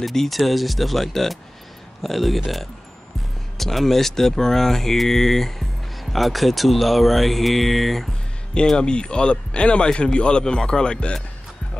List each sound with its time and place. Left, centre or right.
0.0 s speech: centre
8.6 s speech: left